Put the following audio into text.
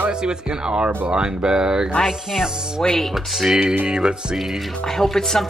Let's see what's in our blind bag. I can't wait. Let's see, let's see. I hope it's something.